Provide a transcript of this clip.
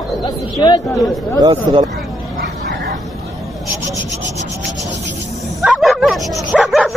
بس شد. بس غلط.